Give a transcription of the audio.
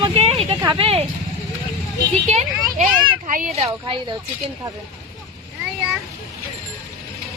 আমাকে এটা খাবে চিকেন? এটা খাইয়ে দাও, খাইয়ে দাও, চিকেন খাবে।